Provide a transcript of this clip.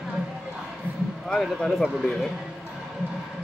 ആരെന്റെ തല സപ്പോർട്ട് ചെയ്യുന്നത്?